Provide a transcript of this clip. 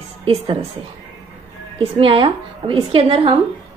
इस तरह से इसमें आया। अब इसके अंदर हम